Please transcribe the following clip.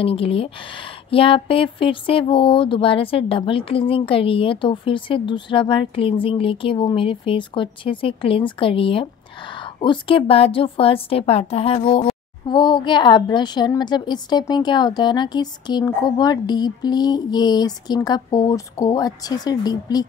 के लिए। यहाँ पे फिर से वो दोबारा से डबल क्लींजिंग कर रही है, तो फिर से दूसरा बार क्लींजिंग लेके वो मेरे फेस को अच्छे से क्लींज कर रही है। उसके बाद जो फर्स्ट स्टेप आता है वो हो गया एब्रेशन। मतलब इस स्टेप में क्या होता है ना कि स्किन को बहुत डीपली, ये स्किन का पोर्स को अच्छे से डीपली।